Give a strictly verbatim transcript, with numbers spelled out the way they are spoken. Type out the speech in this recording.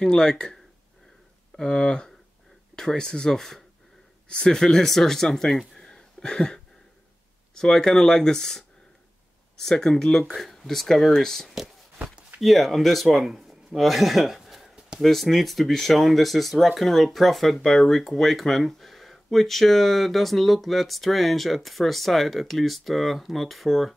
Like uh, traces of syphilis or something. So I kinda like this second look discoveries. Yeah, on this one, uh, this needs to be shown. This is Rock and Roll Prophet by Rick Wakeman, which uh, doesn't look that strange at first sight, at least uh, not for